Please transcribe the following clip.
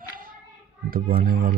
दबाने वाला।